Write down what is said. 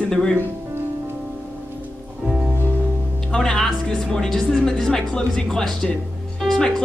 In the room. I want to ask this morning, just this is my closing question. This is my